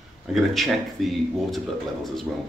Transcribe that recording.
I'm going to check the water butt levels as well.